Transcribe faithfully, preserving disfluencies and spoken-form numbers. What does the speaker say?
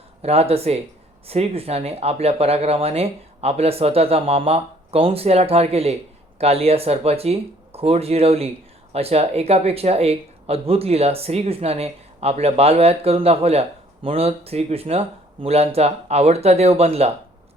राहत असे. श्रीकृष्णाने आपल्या पराक्रमाने आपला स्वतःचा मामा कंस याला ठार केले. कालिया सर्पाची खोड जिरवली. अशा एकापेक्षा एक अद्भुत लीला श्रीकृष्णाने आपल्या बालवयात करून दाखवल्या. म्हणून श्रीकृष्ण मुलांचा आवडता देव बनला.